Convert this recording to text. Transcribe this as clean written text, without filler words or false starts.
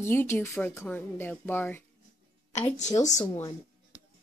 You do for a Klondike bar? I'd kill someone.